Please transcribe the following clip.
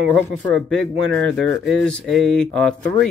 We're hoping for a big winner. There is a 3.